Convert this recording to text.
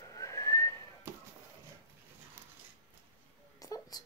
That's